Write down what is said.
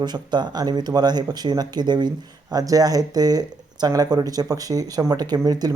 शकता आणि मी तुम्हाला हे पक्षी नक्की देवीन. आज जे आहेत ते चांगल्या क्वालिटीचे पक्षी 100% मिळतील.